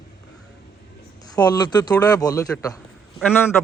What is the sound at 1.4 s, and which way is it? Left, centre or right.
A man's voice, centre.